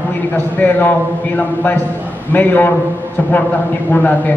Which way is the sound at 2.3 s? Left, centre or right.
Left.